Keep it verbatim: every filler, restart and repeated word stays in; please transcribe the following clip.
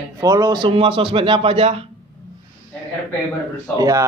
Follow semua sosmednya apa aja? R R P Barbershop. Ya.